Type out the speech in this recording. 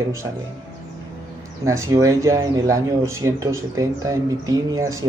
Jerusalén. Nació ella en el año 270 en Bitinia, hacia